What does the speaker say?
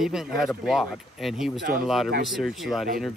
Had a blog, and he was doing a lot of research, a lot of interviews.